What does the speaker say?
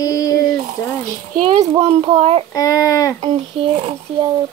Is done. Here's one part, and here is the other.